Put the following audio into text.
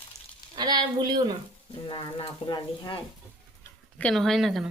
আরে আর বলিও না। না না পোলালি হয়। কেন হয় না কেন?